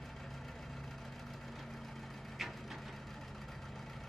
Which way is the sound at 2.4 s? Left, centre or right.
Centre.